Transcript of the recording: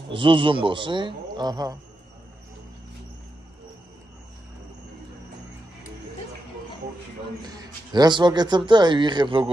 ზუზუმბოსი? აჰა. რას ვაკეთებ და აი ვიღებ როგორ.